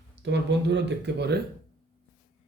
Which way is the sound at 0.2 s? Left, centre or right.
Right.